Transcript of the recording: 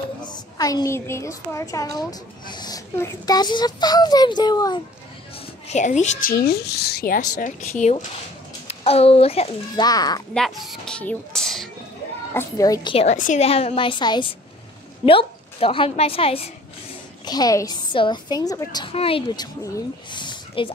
I need these for our child. Look at that, it's a Valentine's Day one. Okay, are these jeans? Yes, they're cute. Oh, look at that. That's cute. That's really cute. Let's see if they have it my size. Nope, don't have it my size. Okay, so the things that we're tied between is